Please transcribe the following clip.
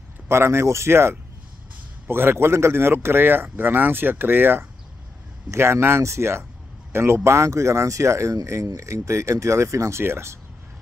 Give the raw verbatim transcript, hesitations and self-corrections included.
Para negociar. Porque recuerden que el dinero crea ganancia, crea ganancia en los bancos y ganancia en, en, en entidades financieras.